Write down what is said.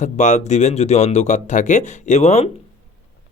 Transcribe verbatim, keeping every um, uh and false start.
Bulb দিবেন যদি অন্ধকার থাকে এবং।